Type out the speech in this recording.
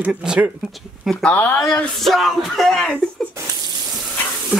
I am so pissed!